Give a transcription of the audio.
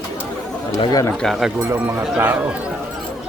Talaga, nagkakagulo ang mga tao.